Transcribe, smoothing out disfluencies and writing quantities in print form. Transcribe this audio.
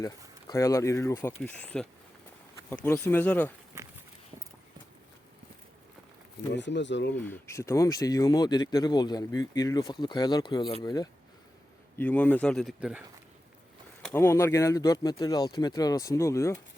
Kayalar irili ufaklı üst üste. Bak burası mezara. Bu nasıl mezar oğlum bu? İşte tamam işte yığma dedikleri bu oldu yani. Büyük irili ufaklı kayalar koyuyorlar böyle. Yığma mezar dedikleri. Ama onlar genelde 4 metre ile 6 metre arasında oluyor.